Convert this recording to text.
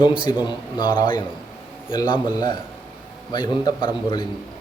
ஓம் சிவம் நாராயணம். எல்லாம் வல்ல வைகுண்ட பரம்பொருளின்.